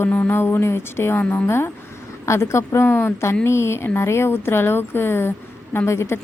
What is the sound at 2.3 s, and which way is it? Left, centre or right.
A woman's voice, left.